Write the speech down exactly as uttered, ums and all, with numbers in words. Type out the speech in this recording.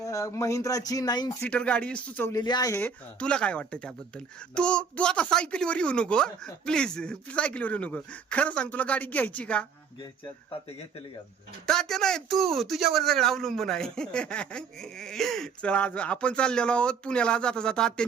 महिंद्राची nine seater गाडी सुचवलेली आहे. तुला काय वाटतं त्याबद्दल? तू तू आता सायकलीवर येऊ नको प्लीज, सायकलीवर येऊ नको. खरं सांग, तुला गाडी घ्यायची का? घ्यायच्या ताते घेतले की आमचं. तात्या नाही, तू तुझ्यावर सगळं अवलंबून आहे. चला, आज आपण चाललेलो आहोत पुण्याला. जाता जाता आत्या.